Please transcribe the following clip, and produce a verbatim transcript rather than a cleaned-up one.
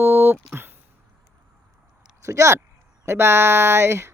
บ สุดยอด บ๊ายบาย